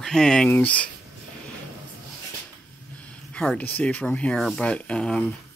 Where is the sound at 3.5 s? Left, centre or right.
Left.